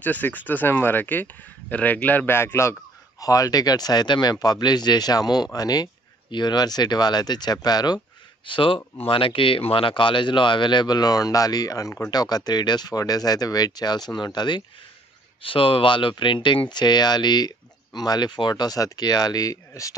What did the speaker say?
6th sem వరకు regular backlog hall tickets అయితే మేము పబ్లిష్ చేశాము అని యూనివర్సిటీ వాళ్ళైతే చెప్పారు. సో మనకి మన కాలేజీలో అవైలబుల్లో ఉండాలి అనుకుంటే ఒక 3 డేస్ 4 డేస్ అయితే వెయిట్ చేయాల్సి ఉంటుంది. సో వాళ్ళు ప్రింటింగ్ చేయాలి, మళ్ళీ ఫొటోస్ అతికియాలి.